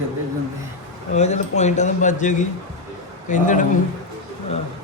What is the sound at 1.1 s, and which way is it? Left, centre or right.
A man's voice, left.